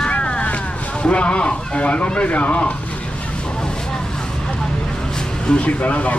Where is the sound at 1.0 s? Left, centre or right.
Left.